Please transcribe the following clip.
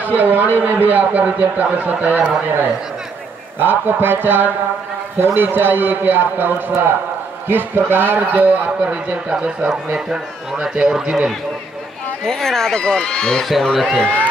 वाणी में भी आपका रिजल्ट हमेशा तैयार होने रहे। आपको पहचान होनी चाहिए कि आप कौन सा किस प्रकार जो आपका रिजल्ट हमेशा ऑर्गेनाइजेशन होना चाहिए, ओरिजिनल ऐसे होना चाहिए।